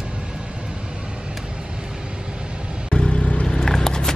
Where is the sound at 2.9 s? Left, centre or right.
Left.